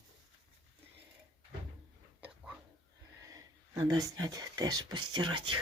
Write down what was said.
Таку. Надо снять, теж постирати їх.